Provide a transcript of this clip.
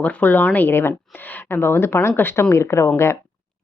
பவர்ஃபுல்லான இறைவன். நம்ம வந்து பணம் கஷ்டம் இருக்கிறவங்க.